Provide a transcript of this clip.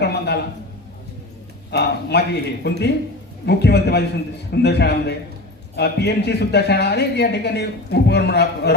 क्रमांक आला. माझी हे कोणती मुख्यमंत्री माझी सुंदर शाळामध्ये PMC सुद्धा शाळा अनेक या ठिकाणी उपक्रम.